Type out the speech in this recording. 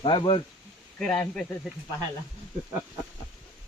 काय बर? क्रॅम्प येतो त्याच्या पायाला.